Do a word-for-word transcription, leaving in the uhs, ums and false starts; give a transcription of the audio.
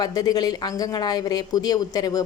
പദ്ധതികളിൽ അംഗങ്ങളായവരെ പുതിയ ഉത്തരവ്.